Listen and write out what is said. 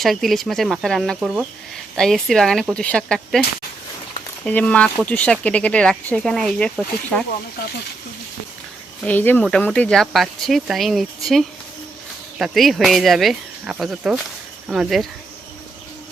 শাক দিয়ে ইলিশ মাছের মাথা রান্না করব, তাই এসছি বাগানে কচুর শাক কাটতে। এই যে মা কচুর শাক কেটে কেটে রাখছে এখানে। এই যে কচুর শাক, এই যে মোটামুটি যা পাচ্ছি তাই নিচ্ছি, তাতেই হয়ে যাবে আপাতত আমাদের।